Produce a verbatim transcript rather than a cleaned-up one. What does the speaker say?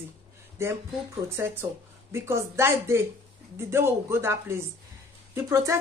Then put protector, because that day, the day we go that place, the protector.